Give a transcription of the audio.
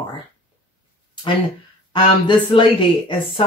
And this lady is